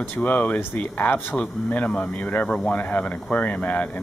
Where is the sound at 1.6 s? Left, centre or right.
Centre.